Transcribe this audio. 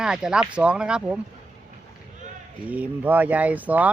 น่าจะรับสองนะครับผม ทีมพ่อใหญ่สอ